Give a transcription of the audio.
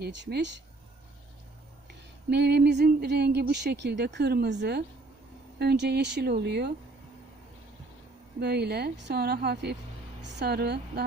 Geçmiş. Meyvemizin rengi bu şekilde kırmızı. Önce yeşil oluyor. Böyle. Sonra hafif sarı, daha